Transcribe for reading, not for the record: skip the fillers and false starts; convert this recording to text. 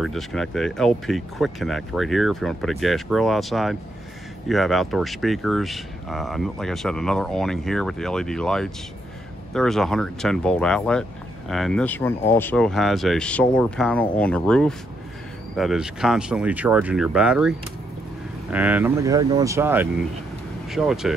Disconnect a LP Quick Connect right here if you want to put a gas grill outside. You have outdoor speakers. Like I said, another awning here with the LED lights. There is a 110 volt outlet, and this one also has a solar panel on the roof that is constantly charging your battery. And I'm gonna go ahead and go inside and show it to you.